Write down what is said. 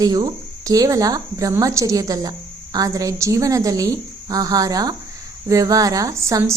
ಕೇವಲ ಬ್ರಹ್ಮಚರ್ಯದಲ್ಲ, ಆದರೆ ಜೀವನದಲ್ಲಿ ಆಹಾರ, ವ್ಯವಹಾರ, ಸಂಸಾರ.